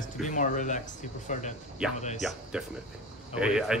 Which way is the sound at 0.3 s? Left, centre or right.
Left.